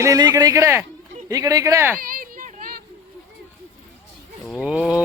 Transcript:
ಇಲ್ಲಿ ಇಲ್ಲಿ, ಈ ಕಡೆ, ಈ ಕಡೆ, ಈ ಕಡೆ, ಈ ಕಡೆ. ಓ.